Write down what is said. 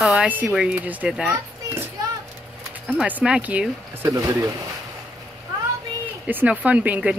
Oh, I see where you just did that. I'm going to smack you. I said no video. It's no fun being good.